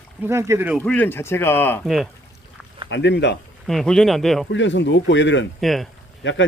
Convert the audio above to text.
풍산개들은 훈련 자체가 예. 안 됩니다. 훈련이 안 돼요. 훈련선도 없고 얘들은. 예. 약간.